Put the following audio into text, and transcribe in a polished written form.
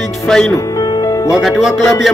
League final wakati wa klabu ya.